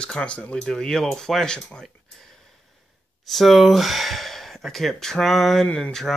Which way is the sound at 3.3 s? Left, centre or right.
Centre.